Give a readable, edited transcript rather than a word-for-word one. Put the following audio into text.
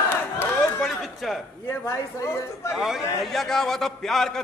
बहुत बड़ी पिक्चर। ये भाई सही है। और भैया का हुआ था प्यार का।